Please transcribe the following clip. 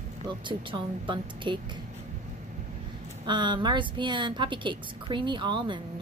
Little two-tone Bundt cake. Marzipan poppy cakes, creamy almond.